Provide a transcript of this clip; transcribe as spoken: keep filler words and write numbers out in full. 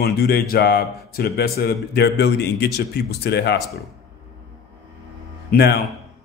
Going to do their job to the best of their ability and get your peoples to their hospital. Now,